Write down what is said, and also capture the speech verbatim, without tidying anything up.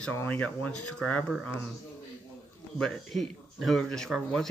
So I only got one subscriber. Um, but he, whoever the subscriber was,